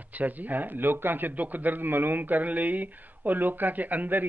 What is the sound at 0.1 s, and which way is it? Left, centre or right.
A man's voice, right.